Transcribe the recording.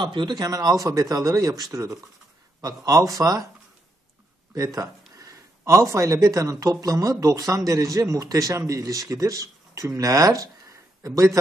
Yapıyorduk? Hemen alfa betaları yapıştırıyorduk. Bak alfa beta. Alfa ile beta'nın toplamı 90 derece, muhteşem bir ilişkidir. Tümler. Beta.